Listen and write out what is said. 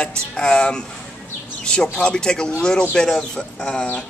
She'll probably take a little bit of